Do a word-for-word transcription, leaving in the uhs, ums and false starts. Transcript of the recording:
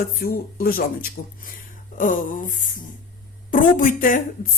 Цю лежаночку. Е, в- Пробуйте.